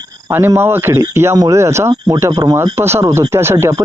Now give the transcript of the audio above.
आणि मावा किडी यामुळे याचा मोठ्या प्रमाणात प्रसार होतो. त्यासाठी आपण.